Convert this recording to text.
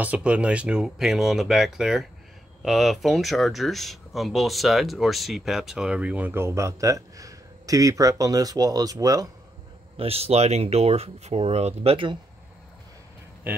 Also put a nice new panel on the back there. Phone chargers on both sides, or CPAPs, however you want to go about that. TV prep on this wall as well. Nice sliding door for the bedroom.